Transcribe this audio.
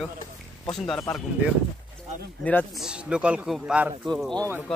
Vasundhara park घुम्दै हो। Niraj लोकलको पार्कको local.